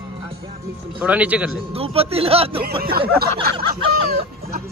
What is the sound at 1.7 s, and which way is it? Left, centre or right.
Speech, centre.